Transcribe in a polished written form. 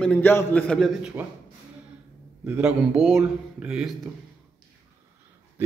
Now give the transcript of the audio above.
Miren, ya les había dicho, ¿va? De Dragon Ball, de esto. De